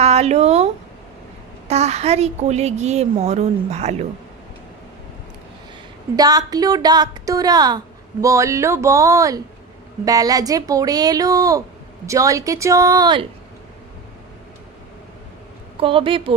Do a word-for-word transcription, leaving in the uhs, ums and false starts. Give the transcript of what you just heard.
কালো, তাহারই কোলে গিয়ে মরণ ভালো। ডাকলো ডাক্তরা, বলল বল, বেলা যে পড়ে এলো, জলকে চল। কবে?